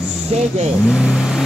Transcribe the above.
Sogo.